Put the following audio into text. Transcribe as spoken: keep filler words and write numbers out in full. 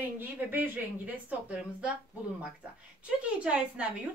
Rengi ve bej rengi de stoklarımızda bulunmakta. Türkiye içerisinden ve yurt